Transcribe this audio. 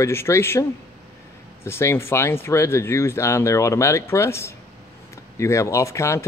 Registration, the same fine threads as used on their automatic press. You have off contact.